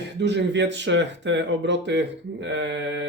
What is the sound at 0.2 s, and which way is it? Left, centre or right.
Speech, right.